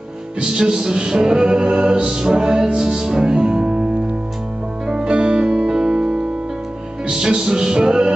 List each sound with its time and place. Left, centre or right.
0.4 s music: right
4.8 s music: centre